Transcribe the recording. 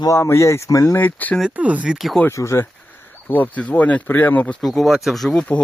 Вами я із Хмельниччини, тут звідки хочу вже. Хлопці дзвонять, приємно поспілкуватися вживу, поговорити.